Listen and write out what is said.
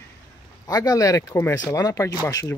A galera que começa lá na parte de baixo, onde